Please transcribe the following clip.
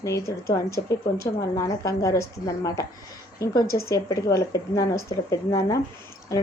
స్నేహితుడితో అని చెప్పి కొంచెం వాళ్ళ నాన్న కంగారు వస్తుందన్నమాట. ఇంకొంచెం సేపటికి వాళ్ళ పెద్దనాన్న వస్తాడు. పెద్దనాన్న.